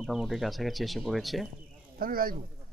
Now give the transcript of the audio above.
মোটামুটি কাছাকাছি এসে পড়েছে।